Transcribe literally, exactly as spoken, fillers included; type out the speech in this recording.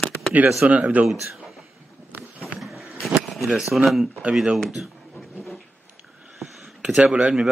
إلى سنن أبي داود. إلى سنن أبي داود. كتاب العلم.